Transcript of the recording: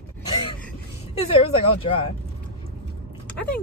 His hair was like all dry. I think.